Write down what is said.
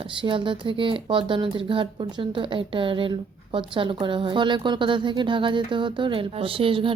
শিয়ালদা থেকে পদ্মা নদীর ঘাট পর্যন্ত একটা রেল পথ চালু করা হয়। ফলে কলকাতা থেকে ঢাকা যেতে হতো রেলপথ। শেষ ঘাট।